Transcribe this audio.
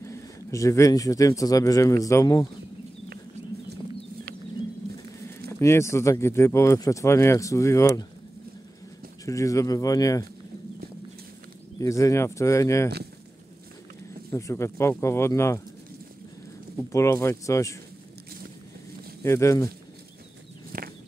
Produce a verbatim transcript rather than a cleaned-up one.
Żywienie się tym, co zabierzemy z domu. Nie jest to takie typowe przetrwanie jak survival, czyli zdobywanie jedzenia w terenie, na przykład pałka wodna, upolować coś. Jeden.